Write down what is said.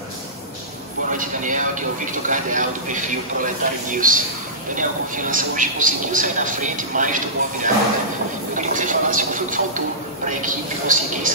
Boa noite, Daniel. Aqui é o Victor Cardeal, do perfil Proletário News. Daniel, Confiança hoje conseguiu sair na frente, mas tomou a virada. Eu queria que você falasse o que foi que faltou para a equipe conseguir.